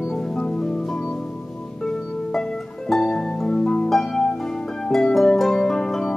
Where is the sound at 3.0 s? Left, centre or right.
Centre.